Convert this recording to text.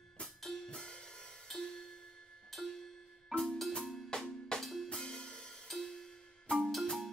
(no speech)